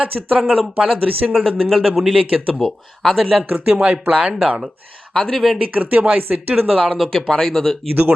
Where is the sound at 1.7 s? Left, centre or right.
Centre.